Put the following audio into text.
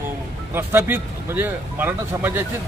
प्रस्थापित म्हणजे मराठा समाजाचेच.